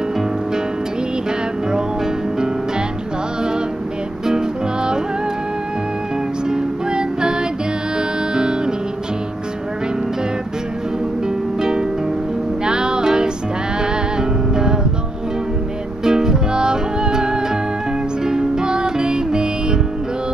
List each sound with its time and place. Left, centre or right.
4.3 s music: right
6.5 s music: right
12.6 s music: right
14.5 s music: right
16.0 s music: right